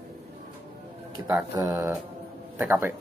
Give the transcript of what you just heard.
Kita ke TKP.